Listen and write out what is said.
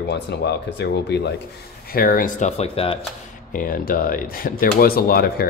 Once in a while, because there will be like hair and stuff like that. And there was a lot of hair.